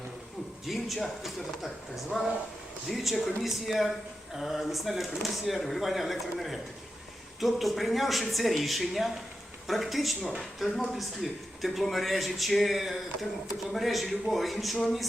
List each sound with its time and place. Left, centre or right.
0.6 s a man's voice: centre